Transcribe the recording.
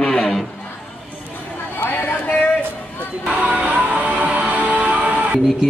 Niki.